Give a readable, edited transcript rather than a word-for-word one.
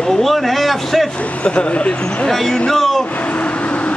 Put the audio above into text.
A 1/2 century. Now you know.